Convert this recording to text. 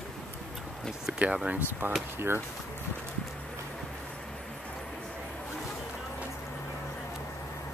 That's the gathering spot here.